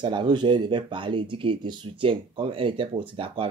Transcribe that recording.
Ça, la joueur devait parler, il dit qu'il te soutient, comme elle n'était pas aussi d'accord.